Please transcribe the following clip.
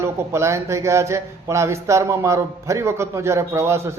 લોકો પલાયન થઈ ગયા છે. પણ આ વિસ્તારમાં મારો ફરી વખતનો જ્યારે પ્રવાસ હશે.